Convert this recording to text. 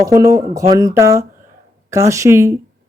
কখনো ঘণ্টা, কাশি।